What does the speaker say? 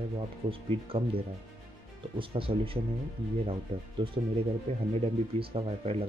है वो आपको स्पीड कम दे रहा है, तो उसका सॉल्यूशन है ये राउटर। दोस्तों मेरे घर पे 100 Mbps का वाईफाई लगा।